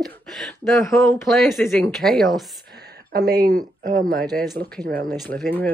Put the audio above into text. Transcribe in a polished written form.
The whole place is in chaos. I mean, oh my days, looking around this living room.